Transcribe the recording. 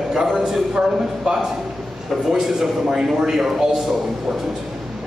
Governs in Parliament, but the voices of the minority are also important.